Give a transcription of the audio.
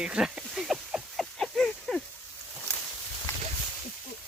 देख रहा है।